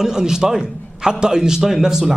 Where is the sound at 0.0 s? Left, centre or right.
Centre.